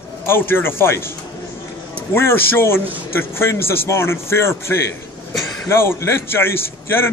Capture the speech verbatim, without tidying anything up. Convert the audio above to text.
Out there to fight. We're showing the Quins this morning fair play. Now let Joyce get in.